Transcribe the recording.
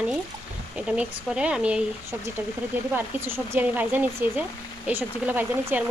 এটা মিক্স করে আমি এই সবজিটার ভিতরে দিয়ে দিব। আর কিছু সবজি আমি ভাইজা নিচ্ছি, এই যে এই সবজিগুলো ভাইজা নিচ্ছি। আর।